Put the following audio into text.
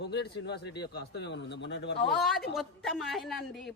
పొంగులేటి శ్రీనివాసరెడ్డి యొక్క హస్తం ఏమైనా ఉందా మొన్నటి వరకు? అది మొత్తం ఆయనండి.